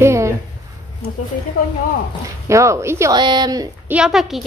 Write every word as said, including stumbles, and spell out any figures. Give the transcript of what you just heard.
Một số cái có nhỏ. Yo, ít cho em, ít ta kỳ.